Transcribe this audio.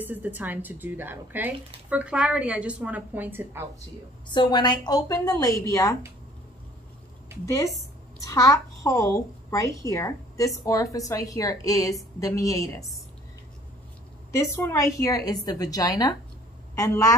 This is the time to do that, okay? For clarity, I just want to point it out to you. So when I open the labia, this top hole right here, this orifice right here is the meatus. This one right here is the vagina. And last